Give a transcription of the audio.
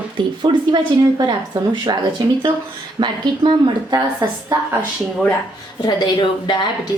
Food સેવા channel પર આપ સૌનું સ્વાગત છે. મિત્રો, માર્કેટમાં મળતા સસ્તા આ શિંગોડા હૃદયરોગ, ડાયાબિટીસ.